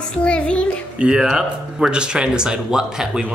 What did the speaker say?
Living. Yep. We're just trying to decide what pet we want.